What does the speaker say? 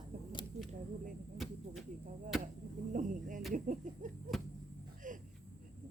พูดไปพูดเล่นนะคะคือปกติเขาก็เป็นหนุ่มแน่นอยู่